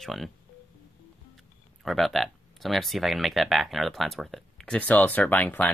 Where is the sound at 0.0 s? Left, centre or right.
Centre.